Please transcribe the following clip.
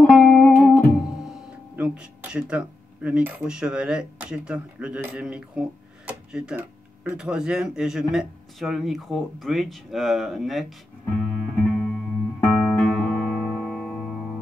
Donc j'éteins le micro chevalet, j'éteins le deuxième micro, j'éteins le troisième et je mets sur le micro bridge, neck.